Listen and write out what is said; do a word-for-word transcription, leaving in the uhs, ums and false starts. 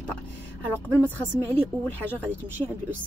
Alors قبل ما تخاصمي عليه، أول حاجة غادي تمشي عند.